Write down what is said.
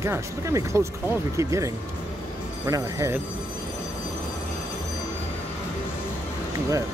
Gosh, look how many close calls we keep getting. We're now ahead. Look at that.